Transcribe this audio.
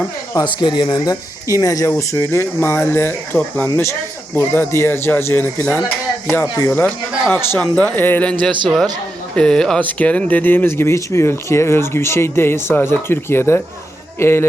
Asker yemeğinde imece usulü mahalle toplanmış. Burada diğer cacığını filan yapıyorlar. Akşam da eğlencesi var. Askerin dediğimiz gibi hiçbir ülkeye özgü bir şey değil. Sadece Türkiye'de eğlence.